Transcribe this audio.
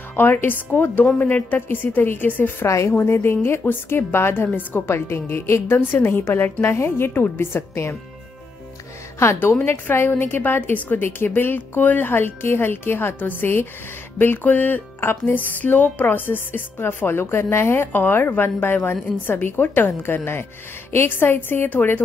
और इसको 2 मिनट तक इसी तरीके से फ्राई होने देंगे। उसके बाद हम इसको पलटेंगे, एकदम से नहीं पलटना है, ये टूट भी सकते हैं। हाँ, 2 मिनट फ्राई होने के बाद इसको देखिए बिल्कुल हल्के हल्के हाथों से, बिल्कुल आपने स्लो प्रोसेस इसका फॉलो करना है और one by one in सभी को टर्न करना है। एक साइड से ये थोड़े